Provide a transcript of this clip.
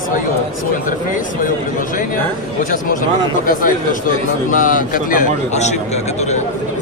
Свой интерфейс, свое приложение. Вот сейчас можно показать то, что на котле ошибка, которая.